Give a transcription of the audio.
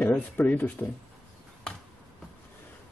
Yeah, that's pretty interesting.